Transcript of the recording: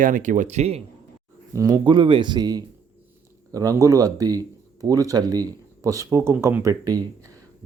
వచ్చి ముగ్గులు వేసి, రంగులు అద్ది, పూలు చల్లి, పసుపు కుంకుమ పెట్టి.